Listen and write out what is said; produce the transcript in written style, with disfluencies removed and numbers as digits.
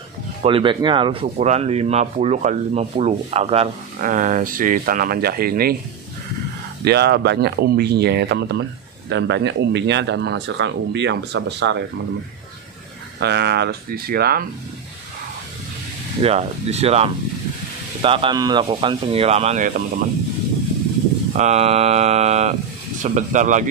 Polybagnya harus ukuran 50 x 50 agar si tanaman jahe ini dia banyak umbinya ya teman-teman, dan banyak umbinya dan menghasilkan umbi yang besar-besar ya teman-teman. Harus disiram ya, disiram. Kita akan melakukan penyiraman ya teman-teman. Sebentar lagi.